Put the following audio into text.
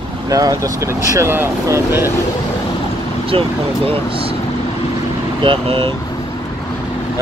Now I'm just going to chill out for a bit, jump on a bus, go home.